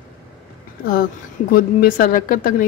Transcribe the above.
गोद में सर रखकर तक नहीं।